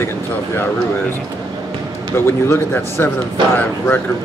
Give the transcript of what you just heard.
And tough Yarou is. But when you look at that 7-5 record,